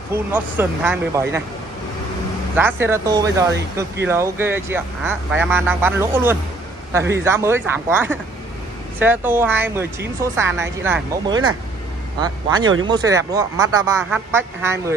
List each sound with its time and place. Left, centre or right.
0.1 s speech: centre
2.5 s speech: centre